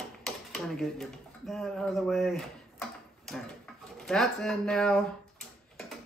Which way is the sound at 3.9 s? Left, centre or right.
Centre.